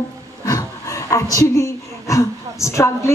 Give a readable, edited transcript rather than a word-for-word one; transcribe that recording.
Actually struggling.